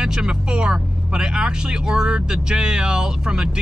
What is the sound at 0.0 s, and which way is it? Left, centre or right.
Speech, centre.